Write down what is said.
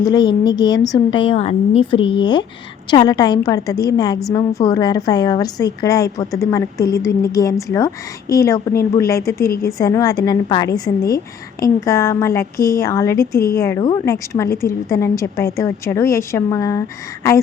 ఇందులో ఎన్ని గేమ్స్ ఉంటాయో అన్నీ ఫ్రీయే. చాలా టైం పడుతుంది, maximum 4 or 5 hours ఇక్కడే అయిపోతుంది, మనకు తెలీదు ఇన్ని గేమ్స్లో. ఈలోపు నేను బుల్ అయితే తిరిగేసాను, అది నన్ను పాడేసింది. ఇంకా మా లక్కీ ఆల్రెడీ తిరిగాడు, నెక్స్ట్ మళ్ళీ తిరుగుతానని చెప్పి అయితే వచ్చాడు. యశమ్మ ఐస్.